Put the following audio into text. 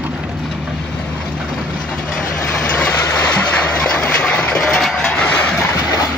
(no speech)